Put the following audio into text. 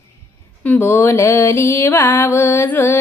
बोलली बावज.